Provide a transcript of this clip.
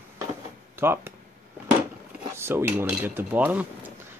Top. So you want to get the bottom.